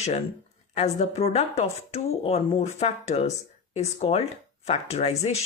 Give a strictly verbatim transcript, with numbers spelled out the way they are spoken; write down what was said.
As the product of two or more factors is called factorization.